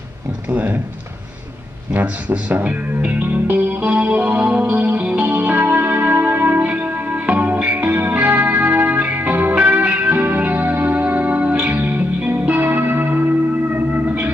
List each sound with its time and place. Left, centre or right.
0.5 s speech: right
2.0 s music: right